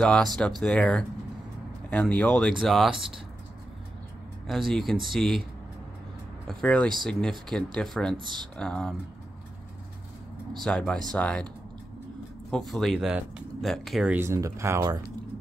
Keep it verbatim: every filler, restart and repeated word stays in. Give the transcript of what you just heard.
Exhaust up there and the old exhaust. As you can see, a fairly significant difference um, side by side. Hopefully that, that carries into power.